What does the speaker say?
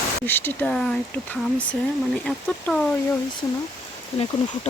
বৃষ্টিটা একটু থামছে, মানে এতটা ইয়ে হয়েছে না, মানে কোনো ফুটা।